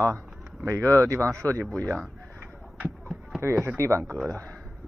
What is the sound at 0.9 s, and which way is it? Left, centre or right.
Speech, right.